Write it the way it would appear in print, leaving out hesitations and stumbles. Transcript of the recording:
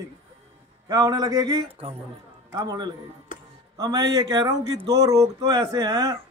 क्या होने लगेगी? कम होने लगेगी। तो मैं ये कह रहा हूं कि दो रोग तो ऐसे हैं।